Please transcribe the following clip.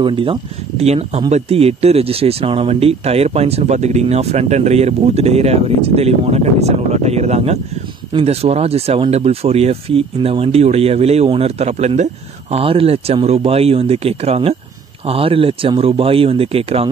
வண்டி தான். TN 58 registration ஆன வண்டி. டயர் பாயிண்ட்ஸ்னு பார்த்துக்கிட்டிங்கன்னா front and rear both tyre average, தெளிவான கண்டிஷனில் உள்ள டயர் தாங்க. இந்த ஸ்வராஜ் 744 FE இந்த வண்டியுடைய விலை ஓனர் தரப்புலேருந்து 6 லட்சம் ரூபாய் வந்து கேட்குறாங்க. 6 லட்சம் ரூபாய் வந்து கேட்குறாங்க.